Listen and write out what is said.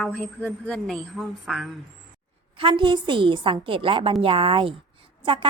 าให้เพื่อนๆในห้องฟัง ขั้นที่ 4 สังเกตและบรรยาย จากการ